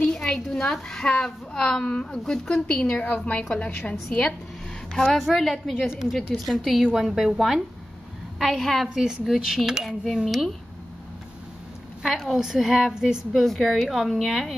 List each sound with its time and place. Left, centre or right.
0.0 s a sound: centre
0.3 s a woman's voice: centre
4.9 s a woman's voice: centre
8.4 s a woman's voice: centre
8.8 s a woman's voice: centre
9.3 s a woman's voice: centre
12.0 s a woman's voice: centre
13.3 s a woman's voice: centre